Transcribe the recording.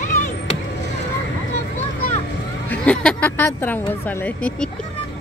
Tramposa le.